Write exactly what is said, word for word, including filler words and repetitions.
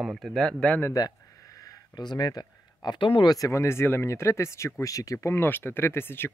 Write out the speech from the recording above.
Мамонти, де, де не де. Розумієте? А в тому році вони з'їли мені три тисячі кущиків, помножте три тисячі.